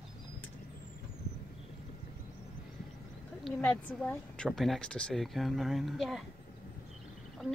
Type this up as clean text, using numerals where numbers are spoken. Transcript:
Putting your meds away. Dropping ecstasy again, Marina. Yeah. I'm